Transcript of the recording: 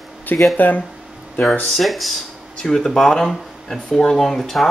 To get them, there are 6, 2 at the bottom and 4 along the top.